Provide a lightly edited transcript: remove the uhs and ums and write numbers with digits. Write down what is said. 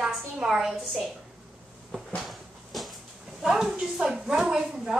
Asking Mario to save her. Why would you just like run away from